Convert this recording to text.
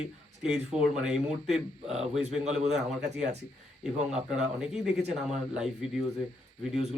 Stage 4, মানে এই মুহূর্তে ওয়েস্ট বেঙ্গলে বোধহয় আমার কাছেই আছে। এবং আপনারা অনেকেই দেখেছেন আমার লাইভ ভিডিওসগুলো।